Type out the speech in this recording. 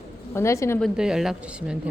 원하시는 분들 연락 주시면 됩니다.